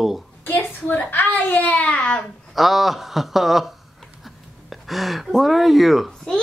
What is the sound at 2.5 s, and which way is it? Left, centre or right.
Speech, centre.